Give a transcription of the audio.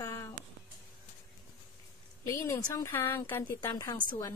9 หรืออีกหนึ่งช่องทางการติดตามทางสวน